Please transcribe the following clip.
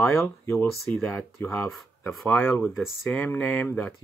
You will see that you have the file with the same name that